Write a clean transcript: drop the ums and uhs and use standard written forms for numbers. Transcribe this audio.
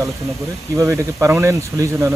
আলোচনা করে কিভাবে এটাকে পার্মানেন্ট সলিউশন আনা।